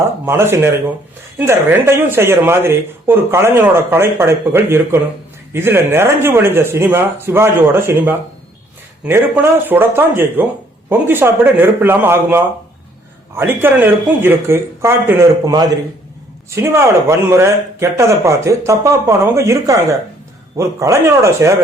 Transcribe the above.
மனசு நிறையும். இந்த ரெண்டையும் செய்யற மாதிரி ஒரு கலைஞனோட கலைப்படைப்புகள் இருக்கணும். இதுல நிறைஞ்சு வழிஞ்ச சினிமா சிவாஜியோட சினிமா. நெருப்புனா சுடத்தான் செய்யும், பொங்கி சாப்பிட நெருப்பு இல்லாம ஆகுமா? அழிக்கிற நெருப்பும் இருக்கு, காட்டு நெருப்பு மாதிரி. சினிமாவில் வன்முறை கெட்டதை பார்த்து தப்பா போனவங்க இருக்காங்க. ஒரு கலைஞனோட சேவை.